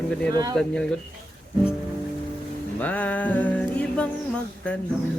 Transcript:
Ni Rob Daniel gud. Maaari bang magtanong?